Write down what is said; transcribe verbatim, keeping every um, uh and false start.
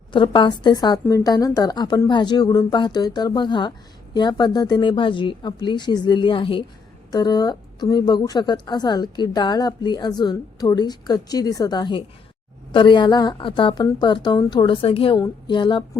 तर पाच ते सात मिनिटानंतर आपण भाजी उघडून पाहतोय, तर बघा या पद्धतीने भाजी आपली शिजलेली आहे. तर तुम्ही बघू शकत असाल की डाळ आपली अजून थोडी कच्ची दिसत आहे. तर याला आता आपण परतवून थोडंसं घेऊन याला.